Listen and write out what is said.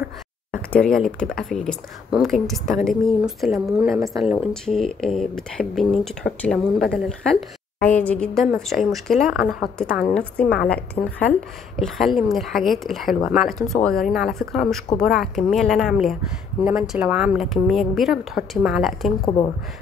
البكتيريا اللي بتبقى في الجسم. ممكن تستخدمي نص ليمونه مثلا لو انت بتحبي ان انت تحطي ليمون بدل الخل، عادي جدا مفيش اي مشكلة. أنا حطيت عن نفسي معلقتين خل، الخل من الحاجات الحلوة، معلقتين صغيرين على فكرة، مش كبار على الكمية اللي أنا عاملاها، إنما انت لو عامله كمية كبيرة بتحطي معلقتين كبار.